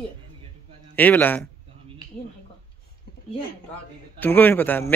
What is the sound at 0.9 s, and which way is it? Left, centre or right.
Speech, centre.